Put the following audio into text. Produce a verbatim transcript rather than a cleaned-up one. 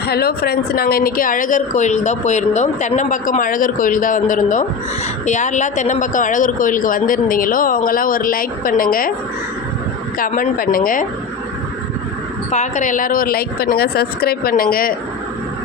Hello friends, நாங்கள் இன்றைக்கி அழகர் கோயில் தான் போயிருந்தோம். தென்னம்பாக்கம் அழகர் கோயில் தான் வந்திருந்தோம். யாரெல்லாம் தென்னம்பாக்கம் அழகர் கோயிலுக்கு வந்திருந்தீங்களோ அவங்களாம் ஒரு லைக் பண்ணுங்கள், கமெண்ட் பண்ணுங்கள். பார்க்குற எல்லோரும் ஒரு லைக் பண்ணுங்கள், சப்ஸ்கிரைப் பண்ணுங்கள்.